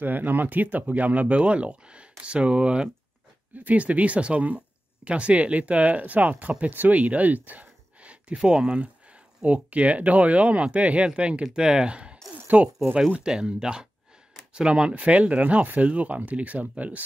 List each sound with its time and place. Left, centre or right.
0.0 s speech: right